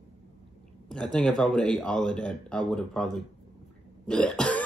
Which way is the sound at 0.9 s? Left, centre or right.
Centre.